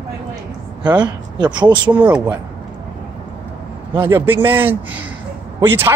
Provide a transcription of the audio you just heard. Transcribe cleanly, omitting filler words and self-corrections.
My waist. Huh? You're a pro swimmer or what? Huh? You're a big man? Well, you tired?